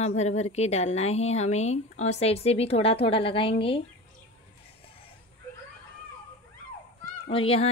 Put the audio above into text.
भर भर के डालना है हमें और साइड से भी थोड़ा थोड़ा लगाएंगे। और यहाँ।